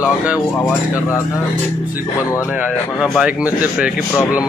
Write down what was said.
Lock है वो आवाज़ कर रहा था, तो उसी को बनवाने आया। हाँ, बाइक में सिर्फ एक ही प्रॉब्लम।